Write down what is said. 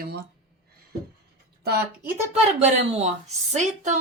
Так, і тепер беремо сито.